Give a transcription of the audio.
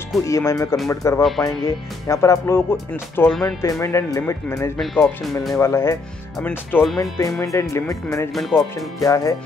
उसको EMI में convert करवा पाएंगे। यहाँ पर आप लोगों को instalment payment and limit management का ऑप्शन मिलने वाला है। अब instalment payment and limit management का ऑप्शन क्या है?